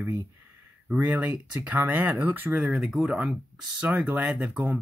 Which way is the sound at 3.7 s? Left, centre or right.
Right.